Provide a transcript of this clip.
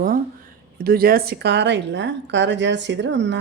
ಇದು ಜಾಸ್ತಿ ಖಾರ ಇಲ್ಲ, ಖಾರ ಜಾಸ್ತಿ ಇದ್ದರೆ ಒಂದು.